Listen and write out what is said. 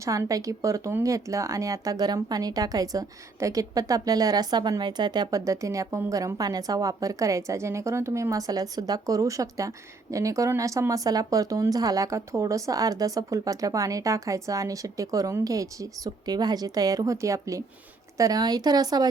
छानपैकी परतून घेतलं आणि आता गरम पाणी टाकायचं. तर कितपत आपल्याला रस्सा बनवायचा आहे त्या पद्धतीने आपण गरम पाण्याचा वापर करायचा, जेणेकरून तुम्ही मसाल्यातसुद्धा करू शकता. जेणेकरून असा मसाला परतून झाला का थोडंसं अर्धंसं फुलपात्र पाणी टाकायचं आणि शिट्टी करून घ्यायची. सुकी भाजी तयार होती आपली. तर इथं रस्सा भाजी.